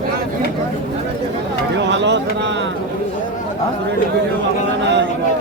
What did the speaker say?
Video ভালো হচ্ছে না, ভিডিও ভালো হয় না।